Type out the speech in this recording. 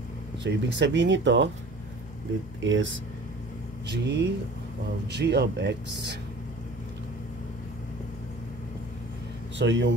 So, ibig sabihin nito, it is g of g of x. So, yung